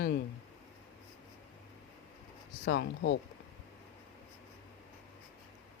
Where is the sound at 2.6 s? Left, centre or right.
Left.